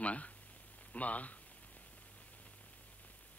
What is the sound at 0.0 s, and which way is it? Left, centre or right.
A man's voice, left.